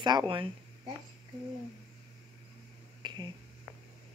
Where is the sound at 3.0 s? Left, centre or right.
Centre.